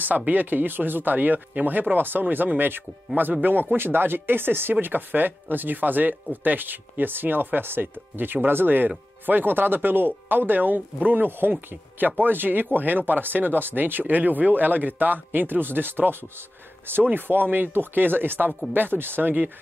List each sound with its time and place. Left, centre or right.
0.0 s speech: right